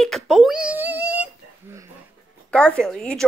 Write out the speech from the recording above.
Boy! Garfield, you